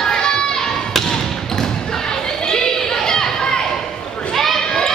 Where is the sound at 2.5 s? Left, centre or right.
Centre.